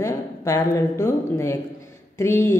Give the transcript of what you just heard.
Parallel to இந்த three.